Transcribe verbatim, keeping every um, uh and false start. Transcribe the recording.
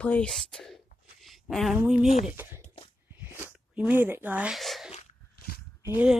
placed, and we made it. We made it, guys. Made it.